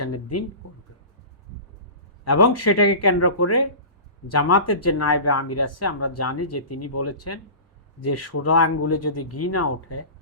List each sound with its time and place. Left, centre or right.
0.0 s speech: left
2.2 s speech: left